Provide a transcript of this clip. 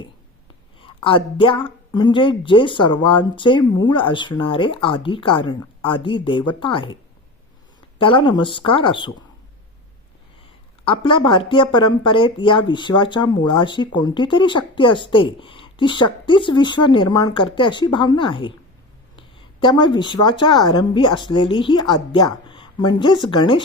आद्या म्हणजे जे सर्वांचे मूळ असणारे आदिकारण, आदिदेवता आहे, त्याला नमस्कार असो. आपल्या भारतीय परंपरेत या विश्वाच्या मुळाशी कोणती तरी शक्ती असते, ती शक्तीच विश्व निर्माण करते अशी भावना आहे. त्यामुळे विश्वाच्या आरंभी असलेली ही आद्या म्हणजेच गणेश.